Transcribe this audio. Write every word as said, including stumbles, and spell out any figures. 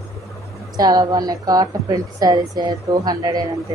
చాలా బాగున్నాయి. Cotton print saris two hundred అంటే.